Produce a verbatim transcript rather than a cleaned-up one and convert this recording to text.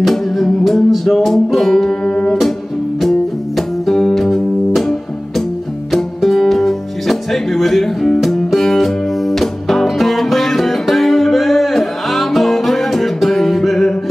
Winds don't blow. She said, take me with you. I'm going with you, baby. I'm going with you, baby.